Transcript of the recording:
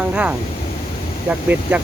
ทาง จักเบ็ดจัก